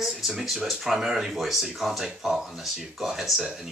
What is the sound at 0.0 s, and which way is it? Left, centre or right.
A woman's voice, centre.